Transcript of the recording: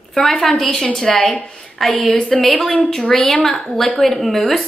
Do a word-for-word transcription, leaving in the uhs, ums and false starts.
For my foundation today, I use the Maybelline Dream Liquid Mousse.